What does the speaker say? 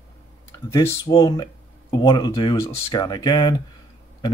This one, what it'll do is it'll scan again, and